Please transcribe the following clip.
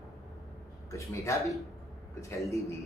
कुछ मीठा भी, कुछ हेल्दी भी।